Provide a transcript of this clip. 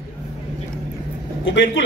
Ku ben ku.